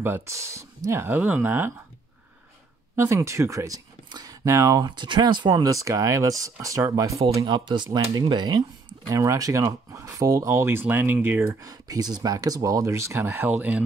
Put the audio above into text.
But yeah, other than that, nothing too crazy. Now, to transform this guy, let's start by folding up this landing bay. And we're actually going to fold all these landing gear pieces back as well. They're just kind of held in.